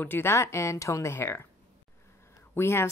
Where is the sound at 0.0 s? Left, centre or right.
Left.